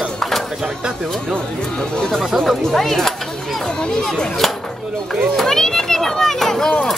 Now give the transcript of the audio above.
¿Te conectaste vos? No. ¿Qué está pasando? ¡Molinete no vale! No.